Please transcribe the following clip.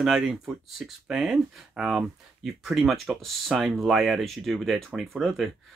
An 18-foot 6 van, you've pretty much got the same layout as you do with our 20 footer. The